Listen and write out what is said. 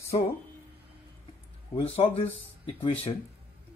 So we'll solve this equation.